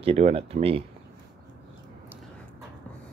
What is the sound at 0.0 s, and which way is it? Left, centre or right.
Speech, right.